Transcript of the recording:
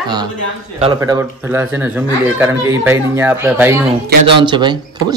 હા, ચાલો ફટાફટ પેલા છે ને જમી લઈએ, કારણ કે એ ભાઈને અહીંયા આપણે ભાઈનું ક્યાં જવાનું છે ભાઈ, ખબર?